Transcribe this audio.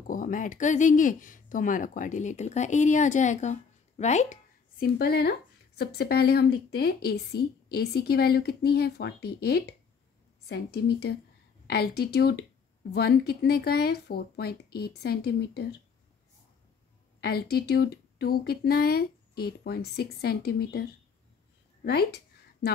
को हम ऐड कर देंगे तो हमारा क्वाड्रिलेटरल का एरिया आ जाएगा, राइट। सिंपल है ना। सबसे पहले हम लिखते हैं AC। AC की वैल्यू कितनी है? 48 सेंटीमीटर। एल्टीट्यूड 1 कितने का है? 4.8 सेंटीमीटर। एल्टीट्यूड 2 कितना है? 8.6 centimetre, right.